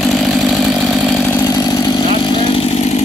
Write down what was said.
Not friends.